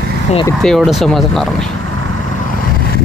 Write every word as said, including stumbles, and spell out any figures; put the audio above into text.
इथे एवढं समजणार नाही.